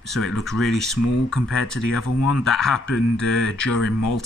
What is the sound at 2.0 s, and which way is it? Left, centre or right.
Speech, left.